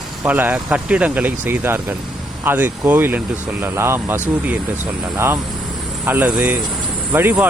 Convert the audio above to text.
பல கட்டிடங்களை செய்தார்கள். அது கோவில் என்று சொல்லலாம், மசூதி என்று சொல்லலாம், அல்லது வழிபாடு.